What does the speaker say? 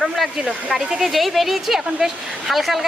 গরম লাগছিল, গাড়ি থেকে যেই বেরিয়েছি এখন বেশ হালকা হালকা।